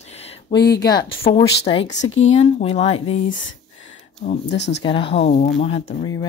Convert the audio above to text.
We got 4 steaks again. We like these. Oh, this one's got a hole. I'm going to have to re-wrap.